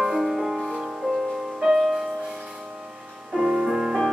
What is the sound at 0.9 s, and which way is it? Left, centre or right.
Music, centre.